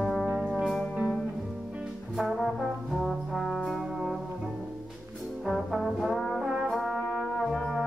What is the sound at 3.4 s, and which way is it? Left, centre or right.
Brass instrument, centre.